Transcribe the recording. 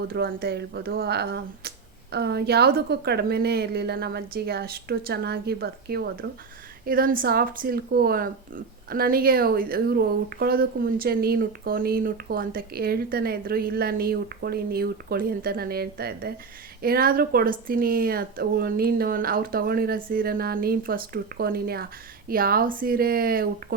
ಹೋದರು ಅಂತ ಹೇಳ್ಬೋದು. ಯಾವುದಕ್ಕೂ ಕಡಿಮೆನೇ ಇರಲಿಲ್ಲ ನಮ್ಮ ಅಜ್ಜಿಗೆ, ಅಷ್ಟು ಚೆನ್ನಾಗಿ ಬದುಕಿ ಹೋದರು. ಇದೊಂದು ಸಾಫ್ಟ್ ಸಿಲ್ಕು ನನಗೆ ಇವರು ಉಟ್ಕೊಳ್ಳೋದಕ್ಕೂ ಮುಂಚೆ ನೀನು ಉಟ್ಕೋ, ನೀನು ಉಟ್ಕೋ ಅಂತ ಹೇಳ್ತಾನೆ ಇದ್ದರು. ಇಲ್ಲ, ನೀವು ಉಟ್ಕೊಳ್ಳಿ, ನೀವು ಉಟ್ಕೊಳ್ಳಿ ಅಂತ ನಾನು ಹೇಳ್ತಾ ಇದ್ದೆ. ಏನಾದರೂ ಕೊಡಿಸ್ತೀನಿ, ನೀನು ಅವ್ರು ತೊಗೊಂಡಿರೋ ಸೀರೆನ ನೀನು ಫಸ್ಟ್ ಉಟ್ಕೋ, ನೀನು ಯಾವ ಸೀರೆ ಉಟ್ಕೊಂಡು.